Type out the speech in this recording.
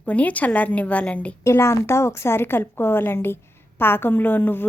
చల్లారనివ్వాలండి. ఇలా అంతా ఒకసారి కలుపుకోవాలండి. పాకంలో నువ్వులు.